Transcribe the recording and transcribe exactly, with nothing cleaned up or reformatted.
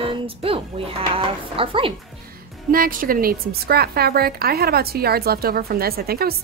And boom, we have our frame. Next, you're gonna need some scrap fabric. I had about two yards left over from this. I think I was